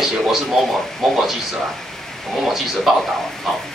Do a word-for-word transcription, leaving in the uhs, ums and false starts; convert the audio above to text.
写我是某某某某记者啊，某某记者报道啊，好。